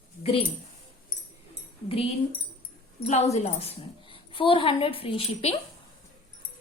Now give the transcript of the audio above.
Green blouse ఇలా వస్తుంది. 400 free shipping.